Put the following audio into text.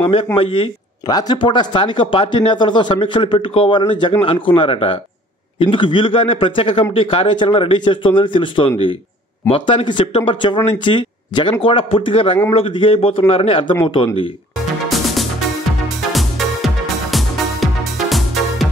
మమేకమయ్యి రాత్రిపూట స్థానిక పార్టీ నేతలతో సమీక్షలు పెట్టుకోవాలని జగన్ అనుకున్నారట. ఇందుకు వీలుగానే ప్రత్యేక కమిటీ కార్యాచరణ రెడీ చేస్తోందని తెలుస్తోంది. మొత్తానికి సెప్టెంబర్ చివరి నుంచి జగన్ కూడా పూర్తిగా రంగంలోకి దిగేయబోతున్నారని అర్థమవుతోంది.